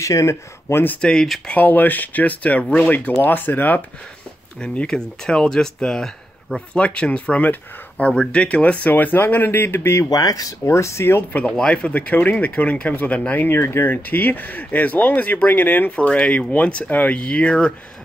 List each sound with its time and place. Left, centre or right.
0.0 s speech: left
1.0 s speech: centre
1.5 s speech: left
4.6 s speech: centre; by 9.9 s left
10.0 s speech: left
10.7 s speech: left
11.5 s speech: centre